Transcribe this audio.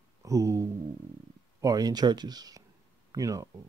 who are in churches, you know,